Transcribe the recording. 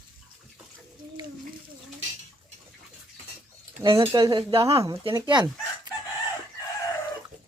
Ingat kayo sa isda ha, matinik yan.